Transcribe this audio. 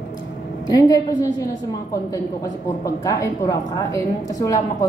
Ngayon guys, pasensya na sa mga content ko kasi puro pagkain, puro kain. Kasi wala akong.